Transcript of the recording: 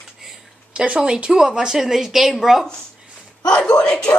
There's only two of us in this game, bro. I'm gonna kill.